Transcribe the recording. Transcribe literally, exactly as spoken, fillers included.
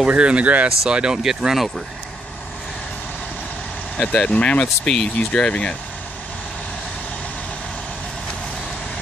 Over here in the grass so I don't get run over at that mammoth speed he's driving at.